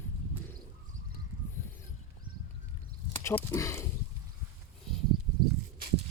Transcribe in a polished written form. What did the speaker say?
ชบ